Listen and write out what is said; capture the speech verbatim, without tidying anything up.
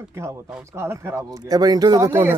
क्या बताऊं, उसका हालत खराब हो गया। एक बार इंट्रो दे दो, कौन है?